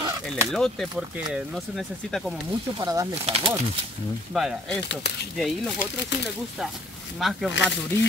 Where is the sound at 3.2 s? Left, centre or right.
Right.